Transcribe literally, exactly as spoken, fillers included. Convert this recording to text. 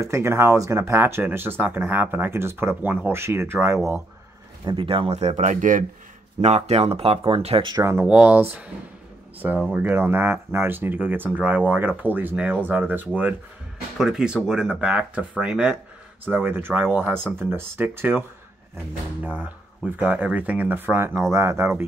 Thinking how I was gonna patch it, and it's just not gonna happen. I can just put up one whole sheet of drywall and be done with it. But I did knock down the popcorn texture on the walls, so we're good on that. Now I just need to go get some drywall. I gotta pull these nails out of this wood, put a piece of wood in the back to frame it, so that way the drywall has something to stick to. And then uh, we've got everything in the front and all that. That'll be